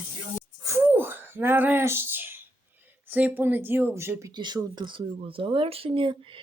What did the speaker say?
Фух, нарешті. Цей понеділок вже підійшов до свого завершення.